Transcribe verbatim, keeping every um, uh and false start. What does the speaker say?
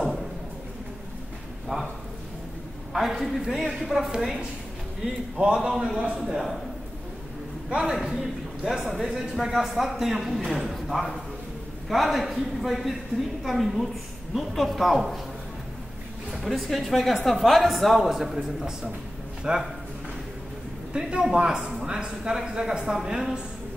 Tá? A equipe vem aqui para frente e roda o negócio dela. Cada equipe, dessa vez a gente vai gastar tempo mesmo, tá? Cada equipe vai ter trinta minutos no total. É por isso que a gente vai gastar várias aulas de apresentação, certo? trinta é o máximo, né? Se o cara quiser gastar menos,